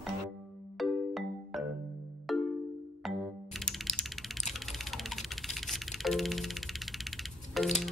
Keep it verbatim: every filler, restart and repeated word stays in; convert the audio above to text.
(no speech)